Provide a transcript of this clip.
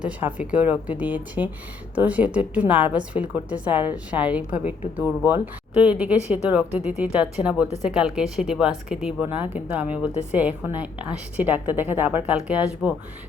তো সাফিকেও রক্ত দিয়েছি। তো সে তো একটু নার্ভাস ফিল করতেছে আর শারীরিকভাবে একটু দুর্বল। তো এদিকে সে তো রক্ত দিতেই চাচ্ছে না, বলতেছে কালকে এসে দিব, আজকে দিব না। কিন্তু আমি বলতেছি এখন আসছি ডাক্তার দেখাতে, আবার কালকে আসবো।